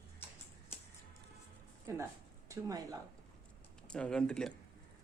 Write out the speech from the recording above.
കണ്ട, to my love. ആ, കണ്ടില്ല.